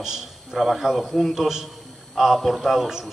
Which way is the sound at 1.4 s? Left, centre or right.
Centre.